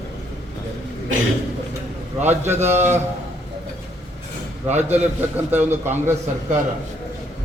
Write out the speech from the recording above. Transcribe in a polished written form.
ರಾಜ್ಯದಲ್ಲಿರ್ತಕ್ಕಂಥ ಒಂದು ಕಾಂಗ್ರೆಸ್ ಸರ್ಕಾರ.